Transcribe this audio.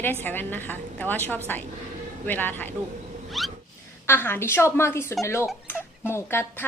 ได้ใส่แว่นนะคะ แต่ว่าชอบใส่ เวลาถ่ายรูป อาหารที่ชอบมากที่สุดในโลก หมูกระทะ